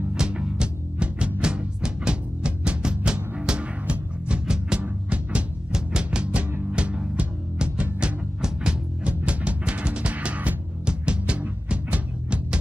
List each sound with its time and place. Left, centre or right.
0.1 s music: centre
8.4 s music: centre
9.0 s music: right